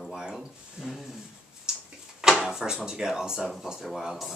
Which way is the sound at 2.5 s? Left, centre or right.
Centre.